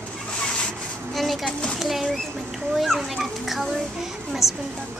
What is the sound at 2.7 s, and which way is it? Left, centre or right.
Children playing, centre.